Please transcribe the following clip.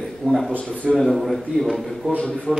Una postazione lavorativa, un percorso di formazione.